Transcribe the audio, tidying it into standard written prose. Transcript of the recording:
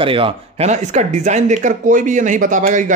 करेगा, है ना। इसका डिजाइन देखकर कोई भी ये नहीं बता पाएगा।